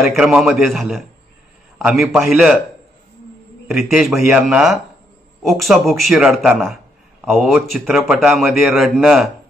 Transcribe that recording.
कार्यक्रमामध्ये झालं. आम्ही पाहिलं रितेश भैयांना ओक्साबोक्शी रडताना. अहो, चित्रपटामध्ये रडणं.